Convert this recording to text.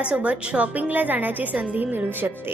सोबत शॉपिंगला जाण्याची संधी मिळू शकते.